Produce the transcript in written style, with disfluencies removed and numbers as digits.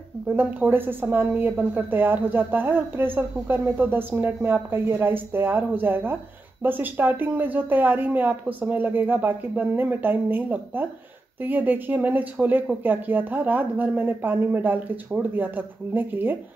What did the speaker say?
एकदम थोड़े से सामान में ये बनकर तैयार हो जाता है और प्रेशर कुकर में तो 10 मिनट में आपका ये राइस तैयार हो जाएगा। बस स्टार्टिंग में जो तैयारी में आपको समय लगेगा, बाकी बनने में टाइम नहीं लगता। तो ये देखिए मैंने छोले को क्या किया था, रात भर मैंने पानी में डाल के छोड़ दिया था फूलने के लिए।